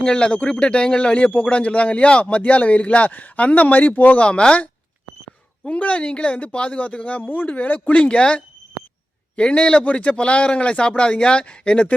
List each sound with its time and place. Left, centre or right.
0.0 s speech: left
2.4 s speech: left
4.2 s speech: left
5.6 s speech: left